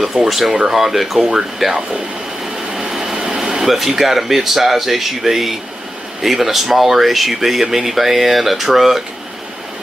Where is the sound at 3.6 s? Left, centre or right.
Centre.